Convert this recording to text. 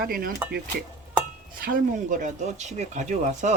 다리는 이렇게 삶은 거라도 집에 가져와서.